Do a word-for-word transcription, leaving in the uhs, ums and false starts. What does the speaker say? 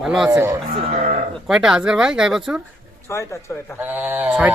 ভালো আছে। কয়টা আজকের ভাই গাই বাছুর? ছয়টা, ছয়টা। ছয়টা।